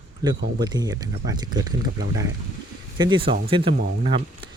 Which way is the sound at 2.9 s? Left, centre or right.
Centre.